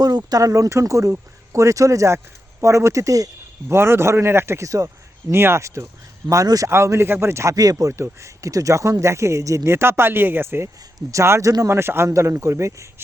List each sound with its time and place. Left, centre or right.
0.0 s speech: right
3.7 s speech: right
5.3 s speech: right
6.7 s speech: right